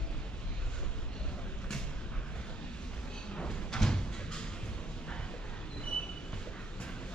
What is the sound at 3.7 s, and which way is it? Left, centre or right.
Door, left.